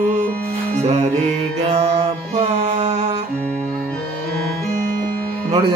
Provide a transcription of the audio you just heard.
ಸರಿ ಗ ಪ. ನೋಡಿ.